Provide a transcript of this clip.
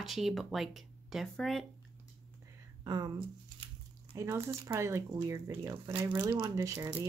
But like different. I know this is probably like a weird video, but I really wanted to share these.